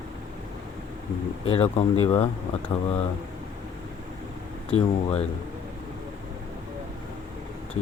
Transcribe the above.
এরকম দিবা, অথবা টি মোবাইল।